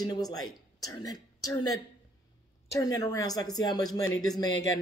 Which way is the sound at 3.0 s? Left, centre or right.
Centre.